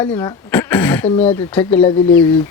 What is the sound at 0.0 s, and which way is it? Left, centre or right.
Speech, centre.